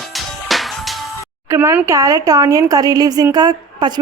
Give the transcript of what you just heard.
ఇక్కడ మనం carrot, onion, curry leaves ఇంకా పచ్చిమిర్చి.